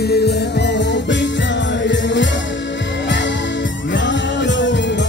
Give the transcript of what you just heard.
Obyczaje.